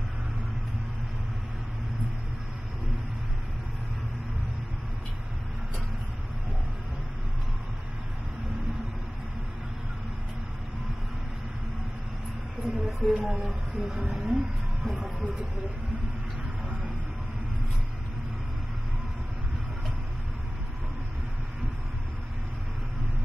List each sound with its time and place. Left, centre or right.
12.6 s speech: centre